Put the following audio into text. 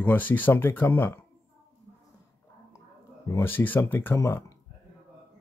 You're going to see something come up. You're going to see something come up.